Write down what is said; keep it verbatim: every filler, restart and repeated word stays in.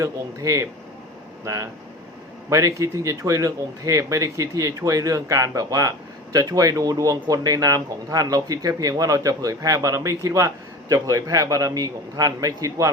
รื่ององค์เทพ นะ ไม่ได้คิดที่จะช่วยเรื่ององค์เทพ ไม่ได้คิดที่จะช่วยเรื่องการแบบว่าจะช่วยดูดวงคนในนามของท่าน เราคิดแค่เพียงว่าเราจะเผยแพร่บารมีไม่คิดว่าจะเผยแพร่บารมีของท่าน ไม่คิดว่า